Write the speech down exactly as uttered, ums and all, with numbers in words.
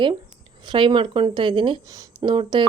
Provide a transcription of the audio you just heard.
Fry ಮಾಡ್ಕೊತಾ ಇದ್ದೀನಿ. ನೋಡ್ತಾ.